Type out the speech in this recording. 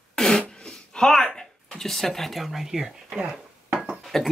Hot! Just set that down right here. Yeah.